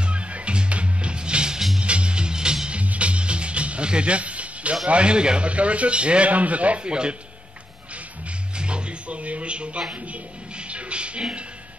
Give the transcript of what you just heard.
Okay, Jeff. Yep. All right, here we go. Okay, Richard. Here comes the tape. Watch Off you go. it. Copy from the original backing track.